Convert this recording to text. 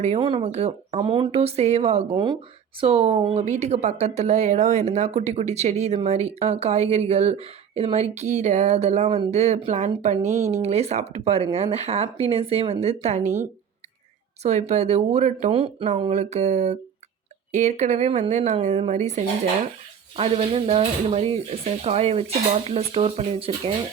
முடியும். நமக்கு அமௌண்ட்டும் சேவ் ஆகும். ஸோ உங்கள் வீட்டுக்கு பக்கத்தில் இடம் இருந்தால் குட்டி குட்டி செடி இது மாதிரி காய்கறிகள், இது மாதிரி கீரை அதெல்லாம் வந்து பிளான் பண்ணி நீங்களே சாப்பிட்டு பாருங்கள். அந்த ஹாப்பினஸ்ஸே வந்து தனி. ஸோ இப்போ இது ஊறட்டும். நான் உங்களுக்கு ஏற்கனவே வந்து நாங்கள் இது மாதிரி செஞ்சேன். அது வந்து இது மாதிரி காய வச்சு பாட்டிலில் ஸ்டோர் பண்ணி வச்சுருக்கேன்.